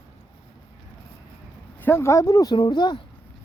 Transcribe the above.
Sen kaybolursun orada.